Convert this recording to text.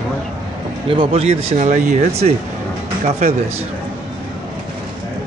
Λοιπόν, πώς γίνεται η συναλλαγή, έτσι. Καφέδες.